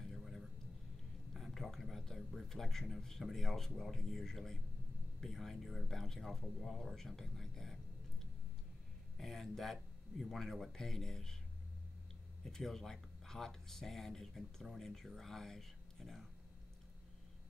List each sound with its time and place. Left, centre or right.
0.0 s a sound: centre
1.3 s speech: centre
12.4 s speech: centre